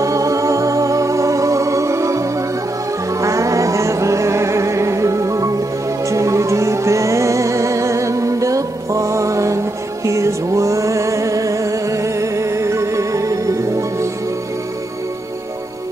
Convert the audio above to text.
I have learned to depend upon His word.